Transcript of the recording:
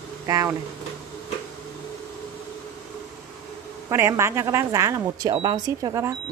Cao này. Con này em bán cho các bác giá là 1 triệu bao ship cho các bác.